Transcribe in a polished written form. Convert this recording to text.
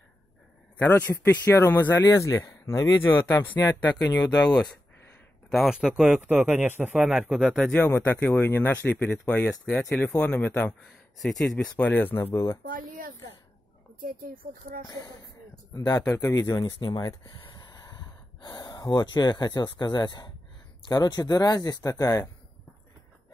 Короче, в пещеру мы залезли, но видео там снять так и не удалось. Потому что кое-кто, конечно, фонарь куда-то дел, мы так его и не нашли перед поездкой. А телефонами там светить бесполезно было. Полезно. У тебя телефон хорошо так светит. Да, только видео не снимает. Вот, что я хотел сказать. Короче, дыра здесь такая.